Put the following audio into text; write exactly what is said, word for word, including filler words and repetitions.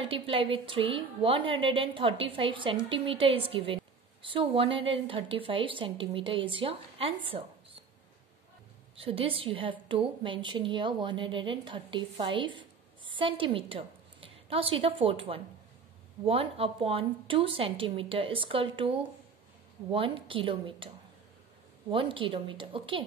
Multiply with three, one hundred thirty-five centimeter is given. So one hundred thirty-five centimeter is your answer. So this you have to mention here, one hundred thirty-five centimeter. Now see the fourth one. one upon two centimeter is equal to one kilometer. one kilometer. Okay.